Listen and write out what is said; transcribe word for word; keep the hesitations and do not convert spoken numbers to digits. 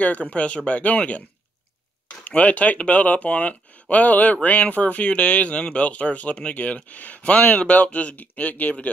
Air compressor back going again. Well, I tightened the belt up on it. Well, it ran for a few days, and then the belt started slipping again. Finally, the belt just it gave it a go.